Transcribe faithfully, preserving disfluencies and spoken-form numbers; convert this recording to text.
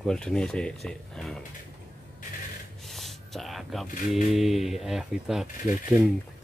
Golden sik sik. Nah. Cakep iki Evita Golden.